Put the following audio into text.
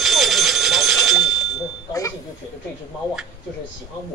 靠近猫，心里肯定会很高兴，就觉得这只猫啊，就是喜欢我。